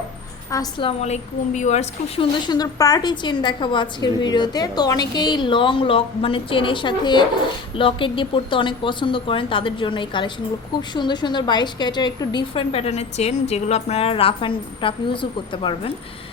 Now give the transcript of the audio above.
আসসালামু আলাইকুম ভিউয়ার্স, খুব সুন্দর সুন্দর পার্টি চেন দেখাবো আজকের ভিডিওতে। তো অনেকেই লং লক মানে চেনের সাথে লকেট দিয়ে পড়তে অনেক পছন্দ করেন, তাদের জন্য এই কালেকশনগুলো খুব সুন্দর সুন্দর 22 ক্যারেটের একটু ডিফারেন্ট প্যাটার্নের চেন, যেগুলো আপনারা rough and tough ইউজও করতে পারবেন।